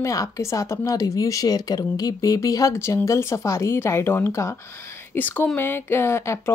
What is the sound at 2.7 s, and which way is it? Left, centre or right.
A woman's voice, left.